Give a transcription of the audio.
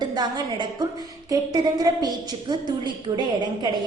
தாங்க நடக்கும். கெட்டதுங்கிற பேச்சுக்கு துளி கூட இடம் கிடையாது.